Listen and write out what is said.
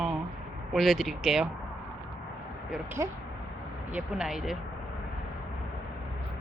올려드릴게요. 이렇게 예쁜 아이들.